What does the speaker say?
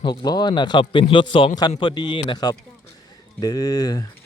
หกล้อนะครับ เป็นรถสองคันพอดีนะครับ เด้อ